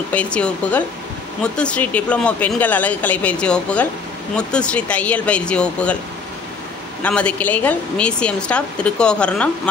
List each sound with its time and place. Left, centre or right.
0.1 s speech: centre
7.0 s speech: centre